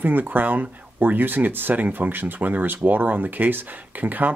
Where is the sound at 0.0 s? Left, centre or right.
Right.